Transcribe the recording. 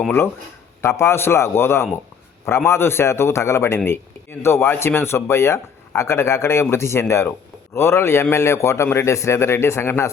టపాసుల గోదాము ప్రమాదవశాత్తు తగలబడింది. దీంతో వాచ్మెన్ సుబ్బయ్య అక్కడికక్కడే మృతి చెందారు. రూరల్ ఎమ్మెల్యే కోటంరెడ్డి శ్రీధర్ రెడ్డి సంఘటనా.